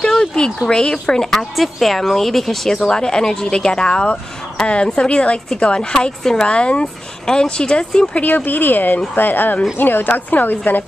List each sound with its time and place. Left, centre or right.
0.0 s a woman's voice: centre
8.1 s speech: left